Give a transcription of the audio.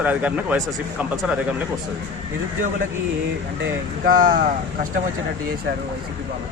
అధికారంలోకి వైఎస్ఆర్సీపీ కంపల్సరీ అధికారంలోకి వస్తుంది. నిరుద్యోగులకి అంటే ఇంకా కష్టం వచ్చేటట్టు చేశారు వైసీపీ.